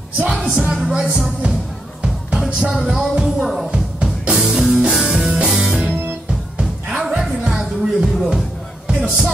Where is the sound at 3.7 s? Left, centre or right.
Right.